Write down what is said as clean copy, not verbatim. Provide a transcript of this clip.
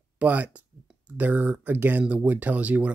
But there, again, the wood tells you what